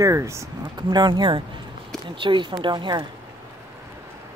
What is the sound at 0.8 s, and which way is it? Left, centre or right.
Speech, right.